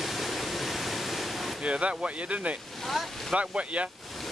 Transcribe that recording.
Yeah, that wet you, didn't it? Huh? That wet you.